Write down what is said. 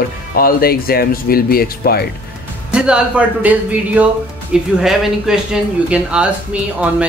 All the exams will be expired. This is all for today's video. If you have any question, you can ask me on my